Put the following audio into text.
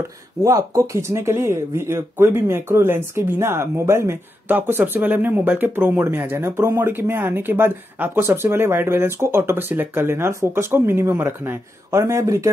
वो आपको खींचने के लिए कोई भी मैक्रो लेंस के बिना मोबाइल में, तो आपको सबसे पहले अपने मोबाइल के प्रो मोड में आ जाना है। प्रो मोड में आने के बाद आपको सबसे पहले व्हाइट बैलेंस को ऑटो पर सिलेक्ट कर लेना है और फोकस को मिनिमम रखना है। और मैं अब।